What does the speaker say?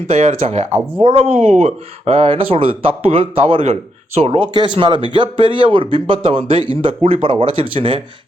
தயாரித்தாங்க. அவ்வளவு என்ன சொல்கிறது, தப்புகள், தவறுகள். ஸோ லோகேஷ் மேலே மிகப்பெரிய ஒரு பிம்பத்தை வந்து இந்த கூலி படம் உடச்சிருச்சுன்னு.